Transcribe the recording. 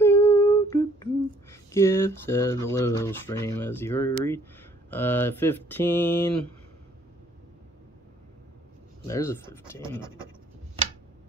Gibbs said the little stream as he hurried. 15. There's a 15.